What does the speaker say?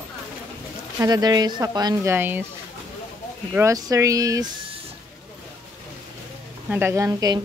Nada diri sa kuan, guys. Groceries. Nadagan kay.